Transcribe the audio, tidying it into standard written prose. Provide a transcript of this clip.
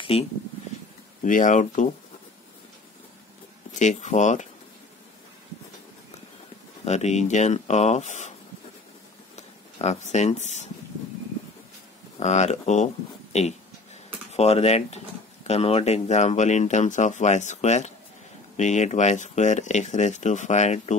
We have to check for a region of absence ROA. For that, convert example in terms of y square. We get y square x raised to 5 2.